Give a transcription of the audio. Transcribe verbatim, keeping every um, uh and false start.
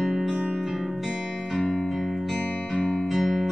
(no speech)